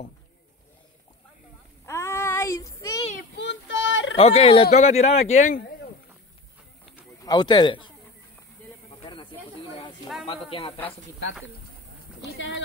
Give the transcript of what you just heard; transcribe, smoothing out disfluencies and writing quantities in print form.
Ay, sí, punto rojo. Ok, le toca tirar a quién? A ustedes. Paterna, si es posible, si los zapatos quedan atrás, quitátelo.